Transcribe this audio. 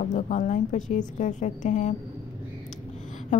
आप लोग online purchase कर सकते हैं।